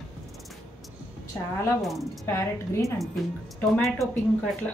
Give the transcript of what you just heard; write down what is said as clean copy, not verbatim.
చాలా బాగుంది. Parrot green and pink, tomato pink అట్లా.